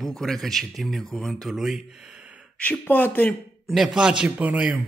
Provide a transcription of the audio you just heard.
Bucură că citim din cuvântul Lui și poate ne face pe noi.